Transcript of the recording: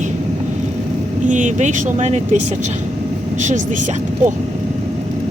І вийшло в мене 1060. О!